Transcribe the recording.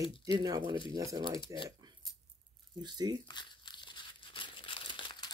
Did not want to be nothing like that. You see?